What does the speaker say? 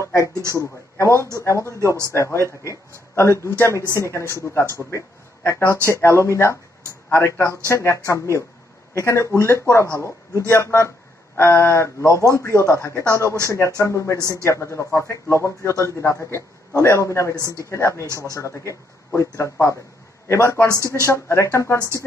একদিন শুরু হয়, এমন যদি অবস্থায় হয়ে থাকে তাহলে দুইটা মেডিসিন এখানে শুধু কাজ করবে। একটা হচ্ছে অ্যালুমিনা আর একটা হচ্ছে ন্যাট্রাম মিউর। এখানে উল্লেখ করা ভালো, যদি আপনার লবণ প্রিয়তা থাকে তাহলে অবশ্যই ন্যাট্রাম মিউর মেডিসিনটি আপনার জন্য পারফেক্ট। লবণ প্রিয়তা যদি না থাকে তাহলে অ্যালুমিনা মেডিসিনটি খেলে আপনি এই সমস্যাটা থেকে পরিত্রাণ পাবেন। এবার constipation, rectum constipation.